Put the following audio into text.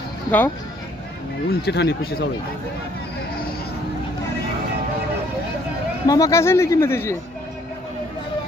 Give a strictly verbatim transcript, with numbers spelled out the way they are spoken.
गाव? उंची ठाणे, कुशी सावळे. मामा, काय सांगितली किंमत त्याची?